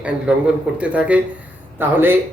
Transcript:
আইন লঙ্ঘন করতে থাকে, তাহলে